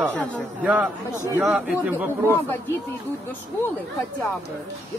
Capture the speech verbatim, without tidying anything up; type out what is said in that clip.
Я, я этим вопросом. Увага, діти йдуть до школи хоча б. І